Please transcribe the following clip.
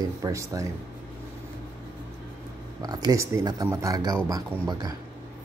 First time. At least di na ta matagaw ba kung baga.